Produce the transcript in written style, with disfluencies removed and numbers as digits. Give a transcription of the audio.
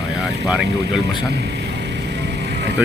Ayan, paring Jojo Almasan. Ito.